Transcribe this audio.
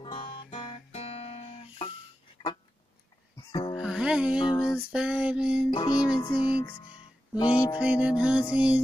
I was 5 and he was 6. We played on horses.